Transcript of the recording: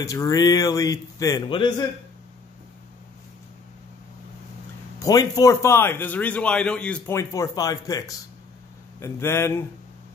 It's really thin. What is it? 0.45. There's a reason why I don't use 0.45 picks. And then